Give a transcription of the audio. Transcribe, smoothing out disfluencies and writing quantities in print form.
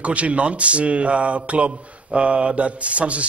Coaching Nantes, club that Samson.